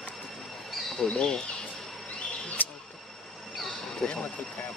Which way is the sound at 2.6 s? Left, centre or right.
Left.